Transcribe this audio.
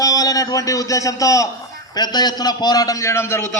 కావాలనేటువంటి ఉద్దేశంతో పెద్ద ఎత్తున పోరాటం చేయడం జరుగుతుంది.